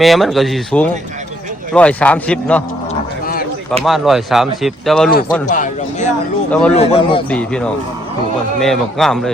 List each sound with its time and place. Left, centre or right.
0.0 s speech: centre
3.8 s speech: centre
5.3 s a man's voice: left
6.5 s speech: centre
6.7 s a man's voice: centre
7.3 s speech: centre